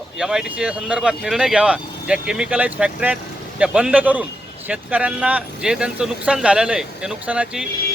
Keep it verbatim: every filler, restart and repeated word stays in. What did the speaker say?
M I D सीच्या संदर्भात निर्णय घ्यावा. ज्या केमिकलाइज फॅक्टरी आहेत त्या बंद करून शेतकऱ्यांना जे त्यांचं नुकसान झालेलं आहे, त्या नुकसानाची.